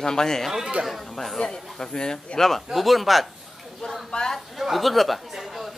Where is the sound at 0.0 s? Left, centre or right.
Left.